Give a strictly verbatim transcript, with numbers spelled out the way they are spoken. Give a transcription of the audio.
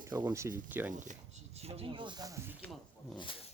조금씩 있죠, 이제. 예.